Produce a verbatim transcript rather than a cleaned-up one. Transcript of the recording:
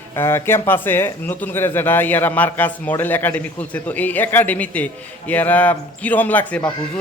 ক্যাম্পাসে নতুন করে যেটা ইয়ারা মার্কাস মডেল একাডেমি খুলছে, তো এই একাডেমিতে ইয়ারা কীরকম লাগছে বা হুজুর?